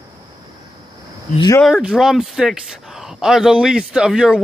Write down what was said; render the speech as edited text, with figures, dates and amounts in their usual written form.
Your drumsticks are the least of your